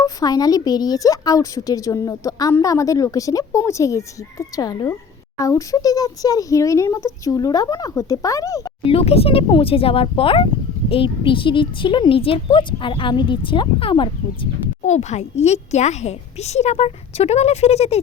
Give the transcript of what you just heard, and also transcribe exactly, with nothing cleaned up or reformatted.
Finally বেরিয়েছে আউটশুটের জন্য। তো আমরা আমাদের লোকেশনে পৌঁছে গেছি। তো চলো আউটশুটে যাচ্ছি, আর হিরোইনের মতো চুল উড়াবো না হতে পারে। লোকেশনে পৌঁছে যাওয়ার পর এই পিসি দিচ্ছিল নিজের পোজ আর আমি দিচ্ছিলাম আমার পোজ। ও ভাই, ইয়ে ক্যা হ্যায়, পিসির আবার ছোটবেলায় ফিরে যেতে।